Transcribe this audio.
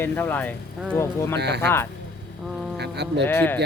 นเท่าไหร่กลัวมันจะพลาด อ๋อ หัดอัพโหลดคลิป